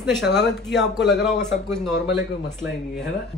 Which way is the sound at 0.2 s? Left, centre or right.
Left.